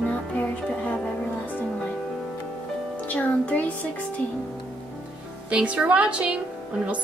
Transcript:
Not perish but have everlasting life. John 3:16. Thanks for watching, and we'll